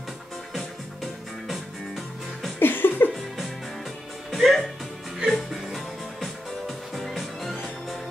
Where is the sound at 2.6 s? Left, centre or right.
Left.